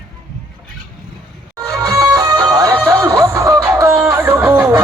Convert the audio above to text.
అరచల్ ఒక్కొక్క అడుగు.